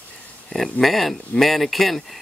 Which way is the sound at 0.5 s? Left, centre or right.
Centre.